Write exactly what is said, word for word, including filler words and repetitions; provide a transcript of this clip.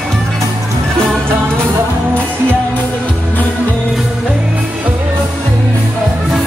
Want aan jij wil ik mijn hele leven geven.